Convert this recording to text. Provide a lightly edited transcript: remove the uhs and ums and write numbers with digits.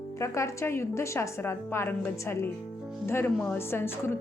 प्रकारच्या युद्धशास्त्रात पारंगत झाले. धर्म, संस्कृती.